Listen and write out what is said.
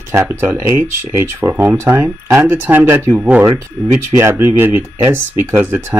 Capital H, H for home time, and the time that you work, which we abbreviate with S because the time